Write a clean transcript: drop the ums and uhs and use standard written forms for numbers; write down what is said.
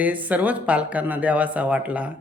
सर्वच पालकांना द्यावासा वाटला.